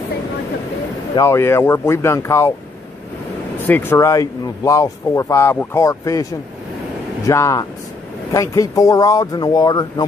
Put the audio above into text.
Oh yeah, we've done caught 6 or 8 and lost 4 or 5. We're carp fishing. Giants. Can't keep 4 rods in the water, no.